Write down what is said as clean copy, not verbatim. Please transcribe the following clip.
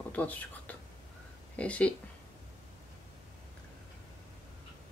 도와주실 것 같아. 해시.